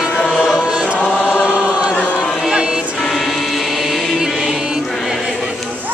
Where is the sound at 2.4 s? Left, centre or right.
Centre.